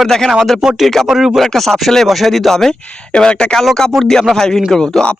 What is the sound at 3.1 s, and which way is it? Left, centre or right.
Speech, centre.